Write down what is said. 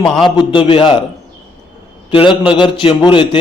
महाबुद्ध विहार, टिळकनगर, चेंबूर येथे.